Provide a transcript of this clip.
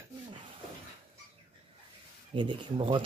ये देखिए बहुत।